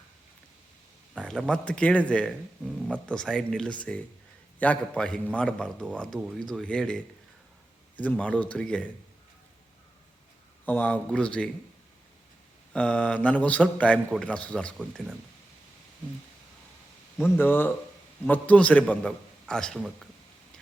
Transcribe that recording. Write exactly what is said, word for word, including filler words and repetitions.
ನಾ ಎಲ್ಲ ಮತ್ತೆ ಕೇಳಿದೆ, ಮತ್ತೆ ಸೈಡ್ ನಿಲ್ಲಿಸಿ, ಯಾಕಪ್ಪ ಹಿಂಗೆ ಮಾಡಬಾರ್ದು ಅದು ಇದು ಹೇಳಿ ಇದು ಮಾಡೋತ್ರಿಗೆ ಅವ ಗುರೂಜಿ ನನಗೊಂದು ಸ್ವಲ್ಪ ಟೈಮ್ ಕೊಡ್ರಿ, ನಾನು ಸುಧಾರಿಸ್ಕೊತೀನಿ ಅಂತ. ಮುಂದೆ ಮತ್ತೊಂದು ಸರಿ ಬಂದವು ಆಶ್ರಮಕ್ಕೆ.